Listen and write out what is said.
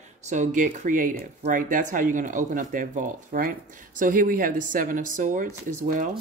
So get creative, right? That's how you're going to open up that vault, right? So here we have the Seven of Swords as well.